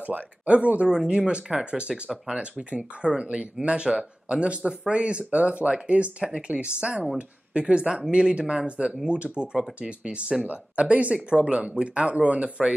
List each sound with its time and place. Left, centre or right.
0.0 s speech: right